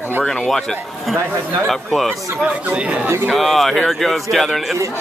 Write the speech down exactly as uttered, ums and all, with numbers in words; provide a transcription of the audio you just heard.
We're gonna watch it up close. Oh, here it goes, Catherine.